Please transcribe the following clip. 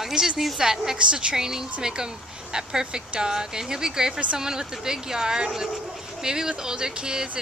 He just needs that extra training to make him that perfect dog, and he'll be great for someone with a big yard, with maybe with older kids.